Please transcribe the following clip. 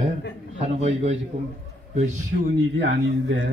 하는 거 이거 지금 그 쉬운 일이 아닌데.